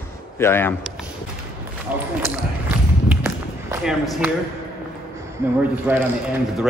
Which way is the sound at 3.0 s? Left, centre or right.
Centre.